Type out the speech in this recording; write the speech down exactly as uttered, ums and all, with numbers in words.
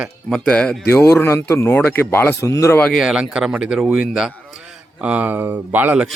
ಮತ್ತೆ ದೇವ್ರನ್ನಂತೂ ನೋಡೋಕ್ಕೆ ಭಾಳ ಸುಂದರವಾಗಿ ಅಲಂಕಾರ ಮಾಡಿದ್ದಾರೆ ಹೂವಿಂದ. ಆ, ಭಾಳ ಲಕ್ಷ.